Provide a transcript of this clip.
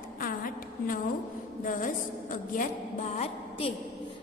8, 9, 10, 11, 12, 13.